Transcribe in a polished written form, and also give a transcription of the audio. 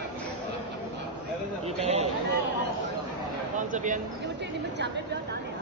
预备，往这边。你们对你们奖杯不要打脸。